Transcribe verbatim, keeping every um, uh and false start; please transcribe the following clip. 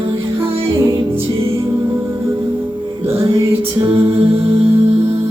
ให้จริง เลยเธอ